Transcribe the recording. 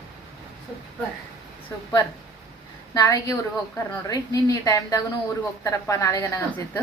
Super. Super. ನಾಳೆಗೆ ಊರಿಗೆ ಹೋಗ್ತಾರ ನೋಡ್ರಿ. ನಿನ್ನೆ ಈ ಟೈಮ್ದಾಗೂ ಊರಿಗೆ ಹೋಗ್ತಾರಪ್ಪ ನಾಳೆಗೆ ನನಗೆ ಅನ್ಸಿತ್ತು.